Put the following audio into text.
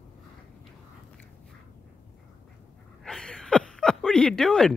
What are you doing?